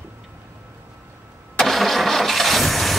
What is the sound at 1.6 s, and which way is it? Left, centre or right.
Vehicle, centre.